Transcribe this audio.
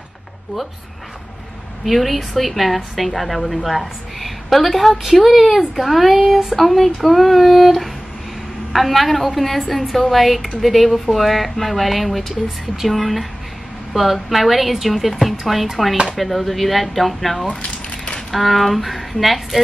Whoops. Beauty sleep mask. Thank God that wasn't glass. But look at how cute it is, guys. Oh my god. I'm not gonna open this until like the day before my wedding, which is June. Well, my wedding is June 15, 2020, for those of you that don't know. Next is